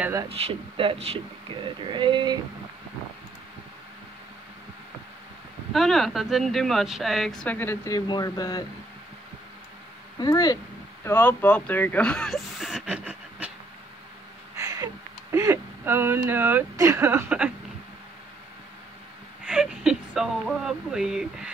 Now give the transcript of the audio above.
That should be good, right? Oh no, that didn't do much. I expected it to do more, but remember it. Oh, there it goes. Oh no, dog. He's so lovely.